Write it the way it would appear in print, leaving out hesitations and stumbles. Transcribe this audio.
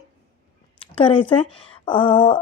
करायचं आहे.